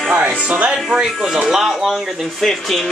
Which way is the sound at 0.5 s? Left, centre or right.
Right.